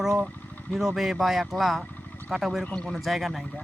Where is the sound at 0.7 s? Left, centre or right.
Centre.